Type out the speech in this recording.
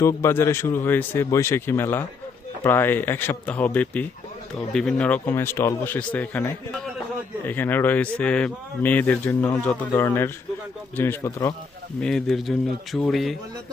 টোক বাজারে শুরু হয়েছে বৈশাখী মেলা, প্রায় এক সপ্তাহ ব্যাপী। তো বিভিন্ন রকমের স্টল বসেছে এখানে। এখানে রয়েছে মেয়েদের জন্য যত ধরনের জিনিসপত্র, মেয়েদের জন্য চুড়ি।